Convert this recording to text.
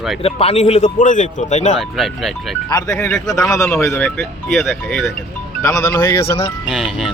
এটা পানি হলে তো পড়ে যেত, তাই না? Right right right right. আর দেখেন এটা একটা দানা দানা হয়ে যাবে, একটা ইয়ে দেখেন, এই দেখেন দানা দানা হয়ে গেছে না? হ্যাঁ হ্যাঁ।